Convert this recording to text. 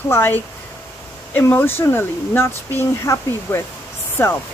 Like emotionally not being happy with self.